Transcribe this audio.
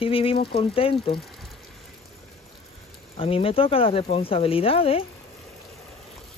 Vivimos contentos. A mí me toca las responsabilidades.